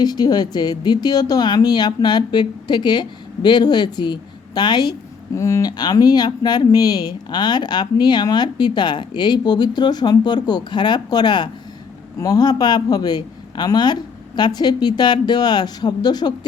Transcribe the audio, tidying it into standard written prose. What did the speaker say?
সৃষ্টি হয়েছে। দ্বিতীয়ত, আমি আপনার পেট থেকে বের হয়েছি, তাই আমি আপনার মেয়ে আর আপনি আমার পিতা। এই পবিত্র সম্পর্ক খারাপ করা মহাপাপ হবে। আমার কাছে পিতার দেওয়া শব্দশক্তি।